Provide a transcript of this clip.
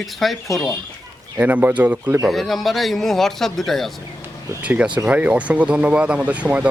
6541। এই নাম্বারে যোগাযোগ করলে পাবে। এই নাম্বারে ইমো হোয়াটসঅ্যাপ দুটাই আছে। তো ঠিক আছে ভাই, অসংখ্য ধন্যবাদ আমাদের সময়।